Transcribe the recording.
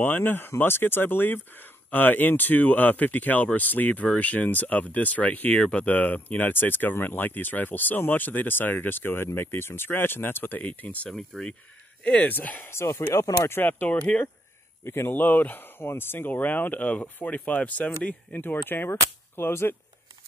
Muskets, I believe, into 50 caliber sleeved versions of this right here. But the United States government liked these rifles so much that they decided to just go ahead and make these from scratch, and that's what the 1873 is. So if we open our trap door here, we can load one single round of 45-70 into our chamber, close it.